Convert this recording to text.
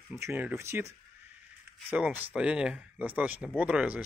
Ничего не люфтит. В целом состояние достаточно бодрое, за